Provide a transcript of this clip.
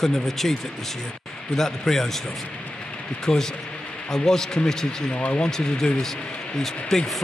Couldn't have achieved it this year without the pre-owned stuff, because I was committed, you know, I wanted to do these big